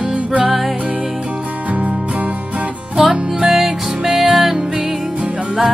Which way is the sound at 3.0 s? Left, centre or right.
Centre.